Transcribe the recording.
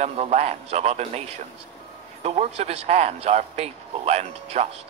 Them the lands of other nations. The works of his hands are faithful and just.